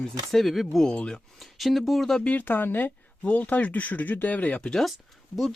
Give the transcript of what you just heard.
Sebebi bu oluyor. Şimdi burada bir tane voltaj düşürücü devre yapacağız. Bu